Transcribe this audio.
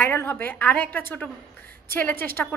Viral হবে। আর একটা ছোট ছেলে চেষ্টা।